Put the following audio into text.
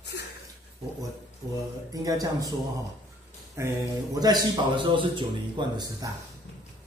我应该这样说哈，我在西宝的时候是9年一贯的师大。